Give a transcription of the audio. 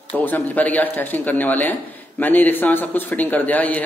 तो उस एम्पलीफायर की आज टेस्टिंग करने वाले हैं। मैंने रिक्शा में सब कुछ फिटिंग कर दिया है। ये।